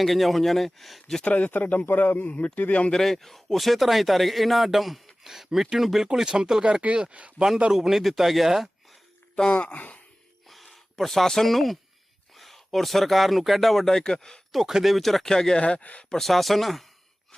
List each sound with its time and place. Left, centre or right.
0.0 s a man's voice: centre
1.2 s speech: left
1.5 s a man's voice: left
2.9 s a man's voice: centre
6.9 s speech: right
7.7 s a man's voice: centre
9.3 s speech: left
9.6 s speech: left
10.5 s speech: centre
13.9 s speech: centre
14.5 s speech: centre
14.9 s speech: centre
15.6 s speech: left
16.0 s a man's voice: centre